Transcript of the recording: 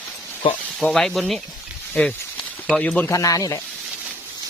เกาะไว้บนนี้ เออ เกาะอยู่บนคันนานี่แหละ